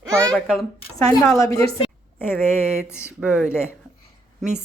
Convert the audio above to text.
Koy bakalım. Sen de alabilirsin. Evet, böyle. Mis.